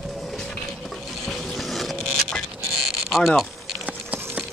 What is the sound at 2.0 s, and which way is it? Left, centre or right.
Vehicle, centre.